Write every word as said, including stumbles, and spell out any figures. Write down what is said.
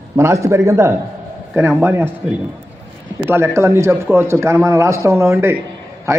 మన ఆస్తి పెరిగిందా? కానీ అంబానీ ఆస్తి పెరిగింది. ఇట్లా లెక్కలన్నీ చెప్పుకోవచ్చు. కానీ మన రాష్ట్రంలో ఉండి.